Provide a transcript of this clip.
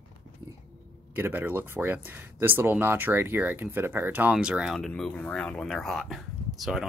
Get a better look for you. This little notch right here, I can fit a pair of tongs around and move them around when they're hot. So I don't